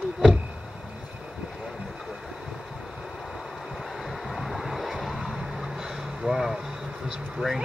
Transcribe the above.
Wow, this rain.